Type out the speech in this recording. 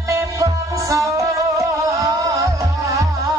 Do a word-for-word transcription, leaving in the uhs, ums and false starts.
Bangsa.